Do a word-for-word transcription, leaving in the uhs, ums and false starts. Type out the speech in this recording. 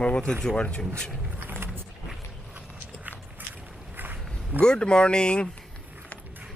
সম্ভবত জোয়ার চলছে। Good morning.